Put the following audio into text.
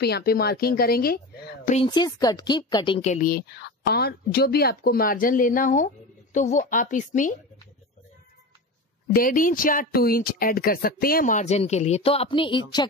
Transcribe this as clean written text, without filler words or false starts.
पे यहाँ पे मार्किंग करेंगे प्रिंसेस कट की कटिंग के लिए। और जो भी आपको मार्जिन लेना हो तो वो आप इसमें 1.5 इंच या 2 इंच ऐड कर सकते हैं मार्जिन के लिए। तो अपनी इच्छा।